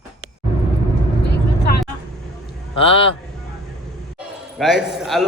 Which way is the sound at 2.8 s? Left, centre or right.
Centre.